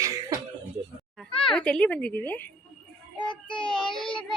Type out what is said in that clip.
ಇವತ್ತು ಎಲ್ಲಿ ಬಂದಿದ್ದೀವಿ? ಇವತ್ತು ಎಲ್ಲಿ?